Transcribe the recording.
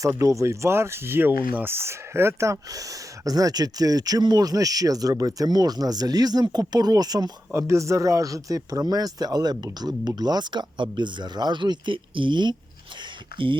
Садовий вар є у нас. Это. Значить, чим можна ще зробити? Можна залізним купоросом обеззаражити, промести, але, будь ласка, обеззаражуйте і.